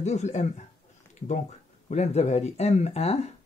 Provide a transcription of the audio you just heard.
في ال M 1. Donc ولا نبدا بهادي M 1.